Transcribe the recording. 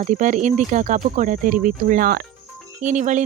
அதிபர் இந்திகா கபுகொட தெரிவித்துள்ளார். இனி.